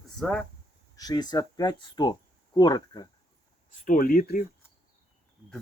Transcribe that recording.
За 65-100. Коротко. 100 літрів.